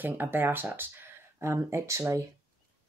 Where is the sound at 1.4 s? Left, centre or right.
Right.